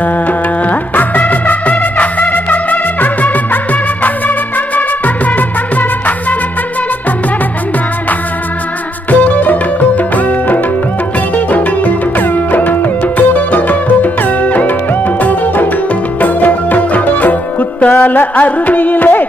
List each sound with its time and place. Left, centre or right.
0.0 s music: left
4.7 s music: left
9.1 s music: left